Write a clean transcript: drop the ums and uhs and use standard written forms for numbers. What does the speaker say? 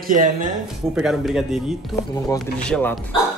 Que é, né? Vou pegar um brigadeirito. Eu não gosto dele gelado.